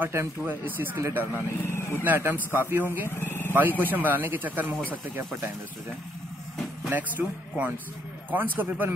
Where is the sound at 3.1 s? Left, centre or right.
Left.